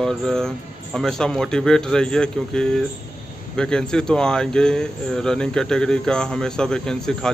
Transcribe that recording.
और हमेशा मोटिवेट रहिए, क्योंकि वैकेंसी तो आएंगे, रनिंग कैटेगरी का हमेशा वैकेंसी खाली।